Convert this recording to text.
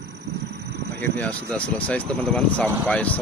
Akhirnya sudah selesai teman-teman, sampai.